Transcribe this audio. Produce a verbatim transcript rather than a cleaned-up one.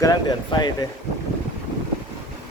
กำลังเดินไฟเลย